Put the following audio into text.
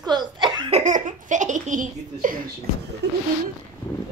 Close to her face. Get this finishing.